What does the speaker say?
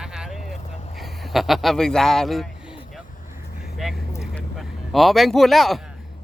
หารือกันก่อน ปรึกษาหรือ เดี๋ยว แบ่งพูดกันก่อน อ๋อแบงค์พูดแล้ว